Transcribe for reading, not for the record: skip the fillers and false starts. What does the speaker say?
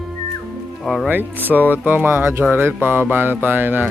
Alright, so ito mga ka-Joyride, pababa na tayo ng